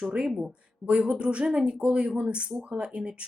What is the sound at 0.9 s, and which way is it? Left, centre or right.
Speech, right.